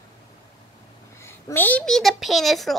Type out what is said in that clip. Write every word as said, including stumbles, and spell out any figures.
Maybe the paint is